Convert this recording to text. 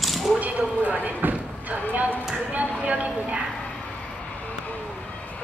오지동물원은 전면 금연구역입니다.